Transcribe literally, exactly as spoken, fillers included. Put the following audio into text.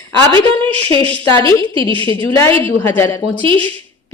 আবেদনের শেষ তারিখ তিরিশে জুলাই দু হাজার পঁচিশ।